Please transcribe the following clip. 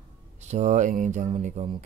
So ing enjang menika.